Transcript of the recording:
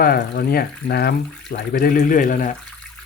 ตอนนี้น้ำไหลไปได้เรื่อย ๆ แล้วนะ